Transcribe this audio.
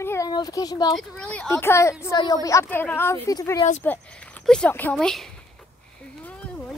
And hit that notification bell. It's really because so you'll be updated on all future videos, but please don't kill me. There's only one.